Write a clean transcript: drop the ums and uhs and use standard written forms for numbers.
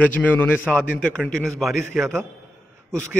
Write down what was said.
ब्रज में उन्होंने 7 दिन तक कंटिन्यूस बारिश किया था। उसके।